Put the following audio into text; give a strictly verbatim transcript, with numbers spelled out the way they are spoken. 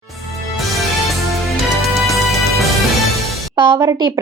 Pavaratti.